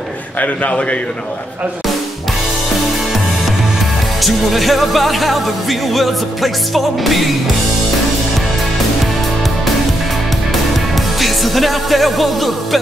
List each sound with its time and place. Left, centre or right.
0.4 s a man's voice: left
4.2 s music: centre
11.1 s music: centre